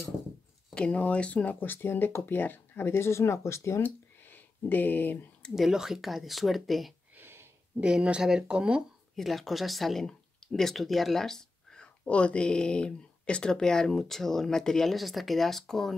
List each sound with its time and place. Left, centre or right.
0.7 s speech: centre; by 3.8 s left
3.8 s a sound: left
5.5 s speech: centre
7.2 s a sound: right
7.8 s speech: centre
9.1 s speech: centre